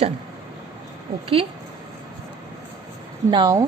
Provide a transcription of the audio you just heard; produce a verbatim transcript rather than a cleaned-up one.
Okay. Now.